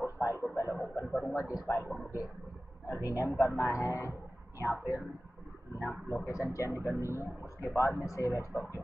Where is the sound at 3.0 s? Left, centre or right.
Left.